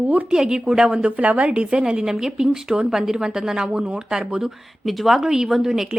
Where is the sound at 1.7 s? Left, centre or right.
Right.